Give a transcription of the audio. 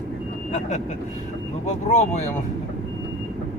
Ну, попробуємо.